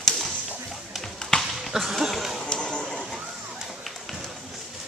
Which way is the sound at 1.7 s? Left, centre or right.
Centre.